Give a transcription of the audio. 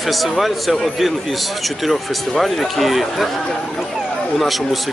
Фестиваль — це один із чотирьох фестивалів, які у нашому селі.